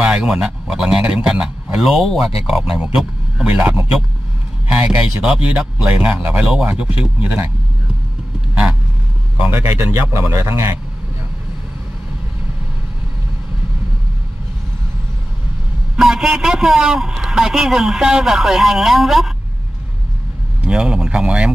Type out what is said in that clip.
Vai của mình á, hoặc là ngang cái điểm canh nè, phải lố qua cây cột này một chút, nó bị lệch một chút. Hai cây stop dưới đất liền ha, là phải lố qua một chút xíu như thế này ha. Còn cái cây trên dốc là mình phải thắng ngay. Bài thi tiếp theo, bài thi dừng xe và khởi hành ngang dốc. Nhớ là mình không có ém.